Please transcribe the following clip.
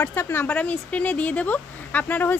WhatsApp number আমি স্ক্রিনে দিয়ে দেবো, আপনারা।